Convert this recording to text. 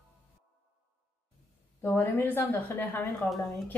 دوباره می‌ریزم داخل همین قابلمه.